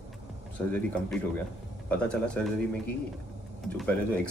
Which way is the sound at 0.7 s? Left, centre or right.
Centre.